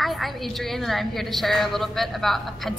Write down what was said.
Hi, I'm Adrian, and I'm here to share a little bit about a